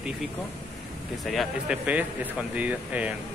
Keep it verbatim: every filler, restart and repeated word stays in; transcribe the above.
Científico, que sería este pez escondido, eh,